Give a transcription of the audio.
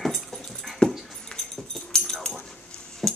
No one.